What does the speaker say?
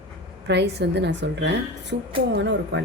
Price வந்து நான் சொல்கிறேன். சூப்பரான ஒரு குவாலிட்டி.